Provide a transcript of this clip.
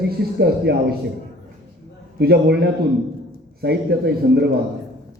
शिस्त असणे आवश्यक आहे. तुझ्या बोलण्यातून साहित्याचाही संदर्भ आला.